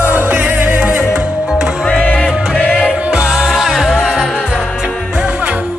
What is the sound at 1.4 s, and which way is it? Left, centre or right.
Music, centre.